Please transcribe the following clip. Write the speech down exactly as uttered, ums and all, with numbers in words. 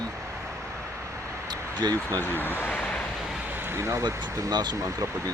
Dziejów na Ziemi. I nawet przy tym naszym antropogenicznym.